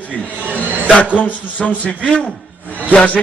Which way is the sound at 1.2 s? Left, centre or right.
Left.